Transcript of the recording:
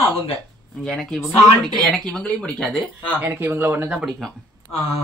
அவங்க. எனக்கு இவங்களையும் பிடிக்கும், எனக்கு இவங்களையும் பிடிக்காது. எனக்கு இவங்கள ஒண்ணுதான் பிடிக்கும்.